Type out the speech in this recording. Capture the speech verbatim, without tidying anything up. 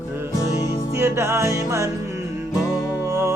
เคยเสียดายมันบ่